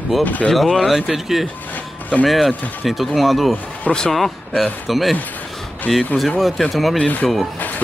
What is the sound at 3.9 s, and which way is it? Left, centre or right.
Speech, left.